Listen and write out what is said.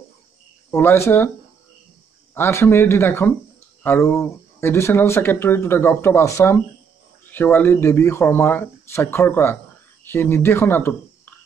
ওলাইছে 8 মে'ৰ দিনাখন আৰু Additional Secretary to the Govt of Assam Sewali Devi Sharma স্বাক্ষৰ কৰা সেই নিৰ্দেশনাটোত।